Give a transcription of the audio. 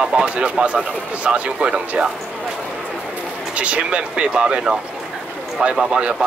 826、832，三箱过两只，1000免800免哦，818、818。